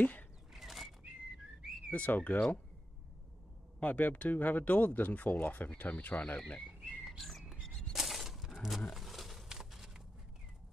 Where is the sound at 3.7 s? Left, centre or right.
Left.